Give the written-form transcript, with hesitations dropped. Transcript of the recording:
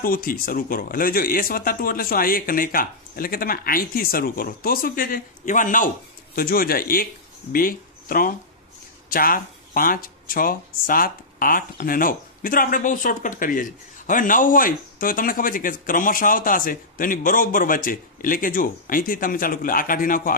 2થી શરૂ કરો. એટલે જો એસ વત્તા 2 એટલે શું? આ એક અને એક આ, એટલે કે તમે અહીંથી શરૂ કરો તો શું કહે છે? એવા 9. તો જો જાય 1, 2, 3, 4, 5, 6, 7, 8 અને 9. મિત્રો, આપણે બહુ શોર્ટકટ કરીએ છીએ. હવે 9 હોય તો તમને ખબર છે કે ક્રમશઃ આવતા હશે તો એની બરોબર વચ્ચે, એટલે કે જો અહીંથી તમે ચાલુ કરો, આ કાઢી નાખો.